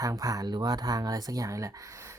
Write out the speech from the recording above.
ทางผ่านหรือว่าทางอะไรสักอย่างนี่แหละ